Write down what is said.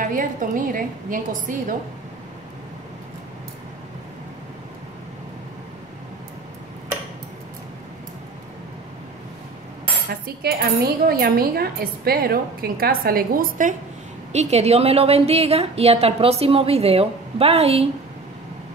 Abierto, mire, bien cocido. Así que, amigos y amigas, espero que en casa les guste y que Dios me lo bendiga y hasta el próximo video. Bye.